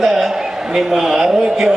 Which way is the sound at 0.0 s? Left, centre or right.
Centre.